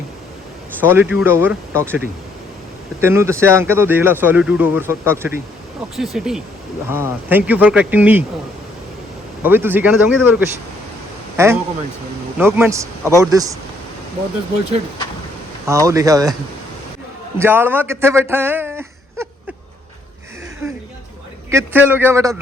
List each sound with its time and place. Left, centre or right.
0.8 s speech: centre
3.0 s speech: centre
9.4 s a man's voice: centre
15.6 s speech: centre
17.3 s speech: centre
21.5 s speech: centre